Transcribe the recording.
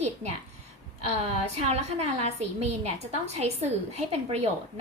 กิจเนี่ย ชาวลัคนาราศีมีนเนี่ยจะต้องใช้สื่อให้เป็นประโยชน์